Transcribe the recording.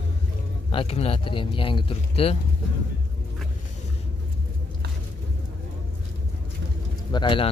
Akkumulyatori ham yangi turibdi. Bir aylanib.